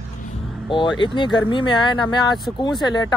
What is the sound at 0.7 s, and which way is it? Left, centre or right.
Speech, centre.